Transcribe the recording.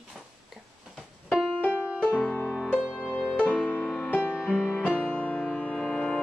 Go.